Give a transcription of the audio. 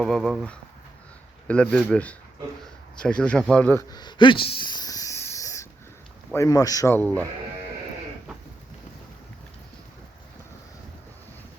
Baba, baba. Belə bir-bir çəkiliş apardıq. Heç. Vay maşallah.